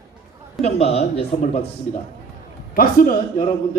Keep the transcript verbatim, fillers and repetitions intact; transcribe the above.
명만 예, 선물 받습니다. 박수는 여러분들.